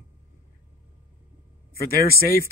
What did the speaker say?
For their safety.